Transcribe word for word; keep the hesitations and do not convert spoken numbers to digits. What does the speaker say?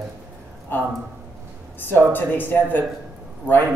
Um, so to the extent that writing